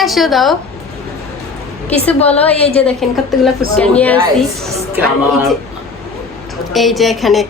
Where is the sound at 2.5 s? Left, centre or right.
Centre.